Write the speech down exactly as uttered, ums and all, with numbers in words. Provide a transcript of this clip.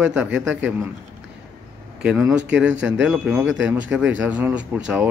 De tarjeta que, que no nos quiere encender, lo primero que tenemos que revisar son los pulsadores.